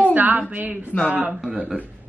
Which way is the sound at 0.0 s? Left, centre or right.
Right.